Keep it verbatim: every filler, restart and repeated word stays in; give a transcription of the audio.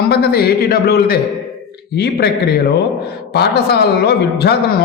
సంబంధిత ఏటీడబ్ల్యూలదే. ఈ ప్రక్రియలో పాఠశాలల్లో విద్యార్థులను.